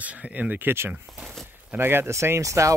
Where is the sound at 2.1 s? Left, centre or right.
Right.